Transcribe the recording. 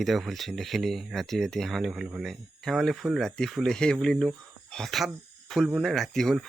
কেইটাও ফুলছে দেখিলি, ৰাতি ৰাতি শেৱালি ফুল ফুলে। শেৱালি ফুল ৰাতি ফুলে, সেই বুলিনো হঠাৎ ফুলবনে? ৰাতি হ'ল।